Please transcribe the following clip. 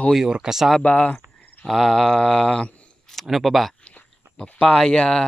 Or kasaba, ano pa ba? Papaya.